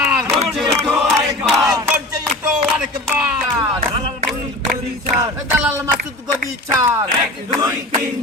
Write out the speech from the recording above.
গর্জে ওঠো আরেকবার। গর্জে উঠো আরেকবার। দালাল মাসুদ গদি ছাড়। 1 2 3।